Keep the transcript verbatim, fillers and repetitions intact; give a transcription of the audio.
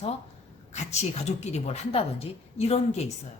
같이 가족끼리 뭘 한다든지 이런 게 있어요.